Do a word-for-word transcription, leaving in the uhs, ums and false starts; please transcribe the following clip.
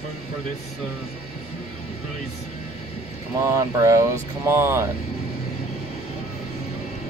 For, for this uh, release. Come on, bros. Come on.